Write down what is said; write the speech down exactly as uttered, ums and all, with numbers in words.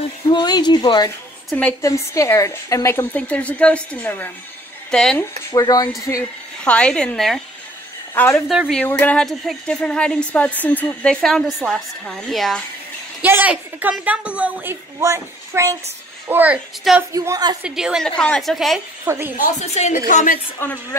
Ouija board to make them scared and make them think there's a ghost in the room. Then we're going to hide in there, out of their view. We're gonna have to pick different hiding spots since they found us last time. Yeah. Yeah, guys, comment down below if what pranks or stuff you want us to do in the comments, okay? For these Also say in the videos. comments on a